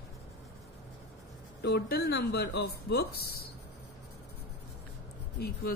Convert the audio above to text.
Total number of books equals